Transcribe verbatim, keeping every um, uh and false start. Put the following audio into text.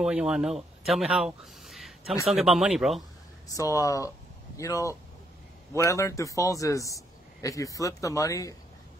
What you wanna know? Tell me how. Tell me something about money, bro. So, uh, you know, what I learned through phones is if you flip the money,